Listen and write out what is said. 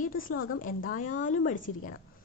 ഒരു ശ്ലോകം എന്തായാലും പഠിച്ചിരിക്കണം.